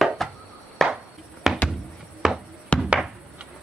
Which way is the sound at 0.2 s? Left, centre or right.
Centre.